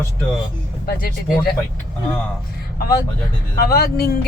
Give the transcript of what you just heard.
Budget sport bike. ಅವಾಗ budget ಇದ್ದಿದ್ರೆ. ಅವಾಗ ನಿಂಗೆ.